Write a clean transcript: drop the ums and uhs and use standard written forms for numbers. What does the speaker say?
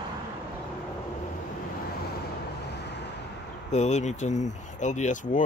The Limington LDS War